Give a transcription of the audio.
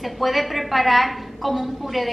Se puede preparar como un puré de